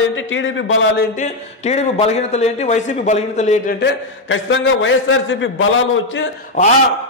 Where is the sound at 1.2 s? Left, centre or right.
Left.